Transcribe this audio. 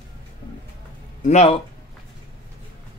Now.